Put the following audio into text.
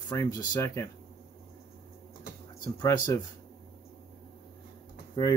Frames a second. That's impressive. Very,